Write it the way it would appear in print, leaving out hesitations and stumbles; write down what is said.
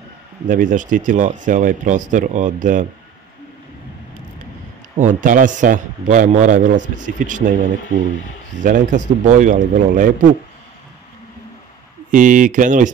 Da bi zaštitilo ceo ovaj prostor od talasa. Boja mora je vrlo specifična, ima neku zelenkastu boju, ali vrlo lepu. I krenuli.